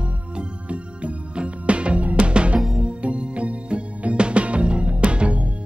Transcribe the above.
(no speech)